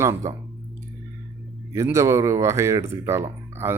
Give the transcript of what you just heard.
தான். எந்த ஒரு வகையை எடுத்துக்கிட்டாலும்.